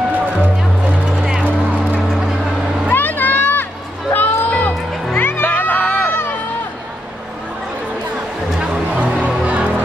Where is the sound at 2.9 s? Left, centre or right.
Left.